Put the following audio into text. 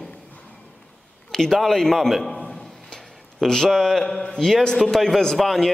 I dalej mamy, że jest tutaj wezwanie.